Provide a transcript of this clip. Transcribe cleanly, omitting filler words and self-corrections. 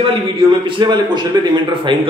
वाली वीडियो में, पिछले वाले क्वेश्चन में रिमाइंडर फाइंड।